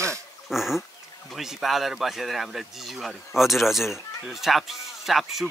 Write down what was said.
भैँसी पालेर बसेको हाम्रा जिजुहरू। हजुर हजुर। यो साप।